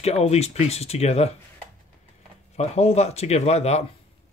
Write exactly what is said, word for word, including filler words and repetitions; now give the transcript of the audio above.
Get all these pieces together. If I hold that together like that,